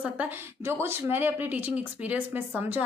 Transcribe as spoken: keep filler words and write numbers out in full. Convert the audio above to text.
सकता है। जो कुछ मैंने अपनी टीचिंग एक्सपीरियंस में समझा।